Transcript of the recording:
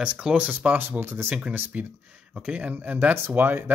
as close as possible to the synchronous speed. Okay, and that's